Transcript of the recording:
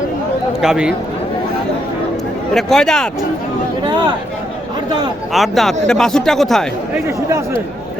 গাভী। এটা কয় দাঁত? 8 দাঁত। এটা বাছুরটা কোথায়?